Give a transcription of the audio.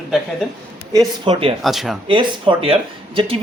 দেখাই দেন S40R। S40R যে TV.